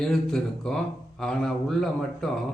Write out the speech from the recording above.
எழுத்து இருக்கும், ஆனால் உள்ள மட்டும்.